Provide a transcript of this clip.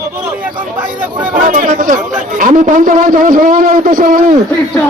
আমি পঞ্চগড় জনসাধারণের উদ্দেশ্যে বলি।